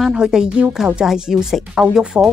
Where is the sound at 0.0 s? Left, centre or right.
Centre.